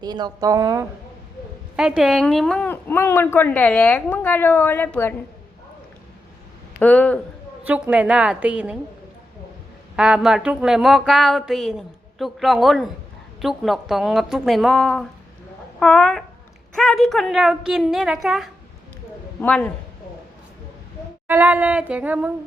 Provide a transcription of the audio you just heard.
ที่นอกตอง ไอ้เท่งนี่มึงมันคนแต่แรก มึงก็รู้แล้วเพื่อน เออ สุกในนาทีหนึ่ง มาสุกในหม้อข้าวทีหนึ่ง สุกสองหน สุกนอกทุ่งกับสุกในหม้อ อ๋อ ข้าวที่คนเรากินเนี่ยนะคะ มันอะไรเลยเท่งเอ้ยมึง